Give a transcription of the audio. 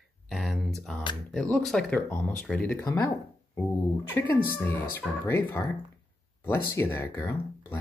And it looks like they're almost ready to come out. Ooh, chicken sneeze from Braveheart. Bless you there, girl.